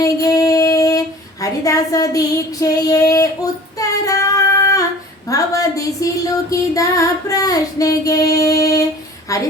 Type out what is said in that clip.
ಹರಿದಾಸ ದೀಕ್ಷೆಯೇ ಉತ್ತರ ಭವದಿ ಸಿಲುಕಿದ ಪ್ರಶ್ನೆಗೆ. ಹರಿ.